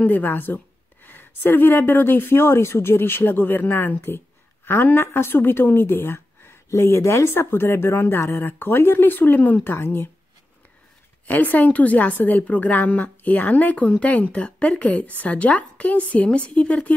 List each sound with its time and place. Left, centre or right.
0.0 s speech: left
11.2 s a woman's voice: left